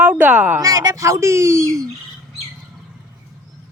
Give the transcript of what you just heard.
Powder. না, এটা ফাউডি।